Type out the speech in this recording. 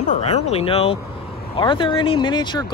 I don't really know. Are there any miniature